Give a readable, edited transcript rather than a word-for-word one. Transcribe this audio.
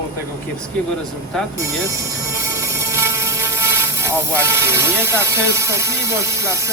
Tego kiepskiego rezultatu jest, o właśnie, nie ta częstotliwość.